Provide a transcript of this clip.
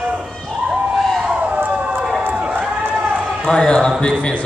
Hi, I'm big fans.